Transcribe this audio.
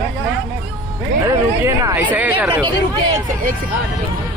अरे रुकिए ना, ऐसा क्या कर रहे हो? रुकिए, एक सेकंड।